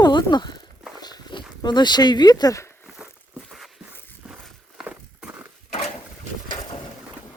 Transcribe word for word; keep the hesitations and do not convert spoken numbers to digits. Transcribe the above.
Холодно. Воно ще й вітер.